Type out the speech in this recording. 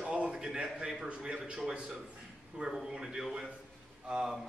All of the Gannett papers, we have a choice of whoever we want to deal with.